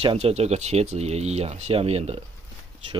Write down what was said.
像这个茄子也一样，下面的全。